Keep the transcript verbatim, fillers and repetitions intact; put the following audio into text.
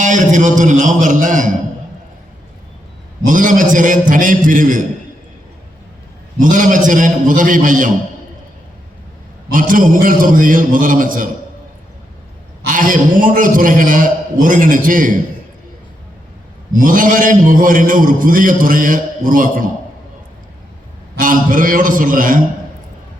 ரெண்டாயிரத்தி இருபத்தி ஒன்று நவம்பர்ல முதலமைச்சரின் தனி பிரிவு, முதலமைச்சரின் உதவி மையம் மற்றும் உங்கள் தொகுதியில் முதலமைச்சர் ஆகிய மூன்று துறைகளை ஒருங்கிணைச்சு முதல்வரின் முகவரின்னு ஒரு புதிய துறையை உருவாக்கணும். நான் பெருமையோடு சொல்றேன்.